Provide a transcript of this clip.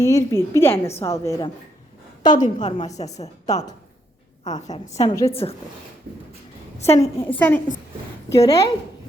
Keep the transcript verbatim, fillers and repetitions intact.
Bir, bir. Bir dənə də sual verirəm. Dad informasiyası, dad. Afərin. Sən uje çıxdın. Sən, sən görək.